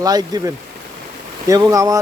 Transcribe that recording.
Like দিবেন এবং আমার।